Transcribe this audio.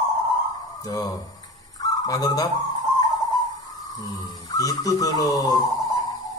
Yo. Manggung toh? Gitu dulur.